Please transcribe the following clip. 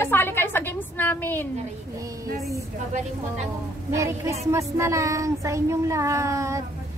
Sali kayo sa games namin. Yes. Merry Christmas na lang sa inyong lahat.